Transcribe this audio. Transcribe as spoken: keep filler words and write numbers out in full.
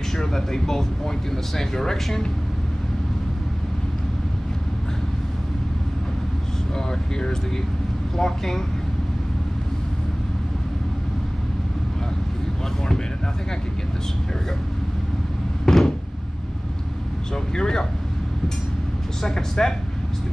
Sure that they both point in the same direction. So here's the clocking. I'll give you one more minute. I think I can get this. Here we go. So here we go. The second step is to